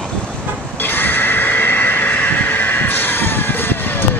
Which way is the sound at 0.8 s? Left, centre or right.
Left.